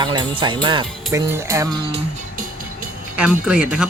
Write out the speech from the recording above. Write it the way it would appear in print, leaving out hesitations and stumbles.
างแหลมใสมาก เป็นแอมเกรดนะครับ